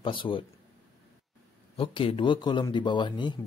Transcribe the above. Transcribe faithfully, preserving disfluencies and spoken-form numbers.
password. Okey, dua kolom di bawah ni.